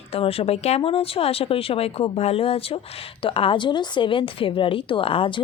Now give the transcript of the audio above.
তোমরা সবাই কেমন আছো? আশা করি সবাই খুব ভালো আছো। তো আজ হলো 7th ফেব্রুয়ারি। তো আজ।